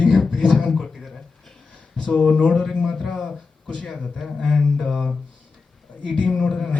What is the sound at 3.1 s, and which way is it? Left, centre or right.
Speech, left.